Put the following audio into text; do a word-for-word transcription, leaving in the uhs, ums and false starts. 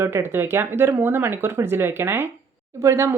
എടുത്ത് വെക്കാം. ഇതൊരു മൂന്ന് മണിക്കൂർ ഫ്രിഡ്ജിൽ വെക്കണേ. ഇപ്പോഴത്തെ.